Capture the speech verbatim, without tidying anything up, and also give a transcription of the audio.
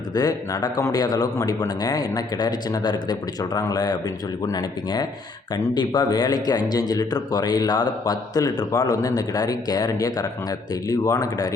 இருக்குது. நடக்க முடியாத அளவுக்கு மடி பண்ணுங்க. என்ன கிடாரி சின்னதாக இருக்குது இப்படி சொல்கிறாங்களே அப்படின்னு சொல்லி கூட நினைப்பீங்க. கண்டிப்பாக வேலைக்கு அஞ்சு அஞ்சு லிட்டர் குறையில்லாத பத்து லிட்டர் பால் வந்து இந்த கிடாரி கேரண்டியாக கறக்குங்க. தெளிவான கிடாரி.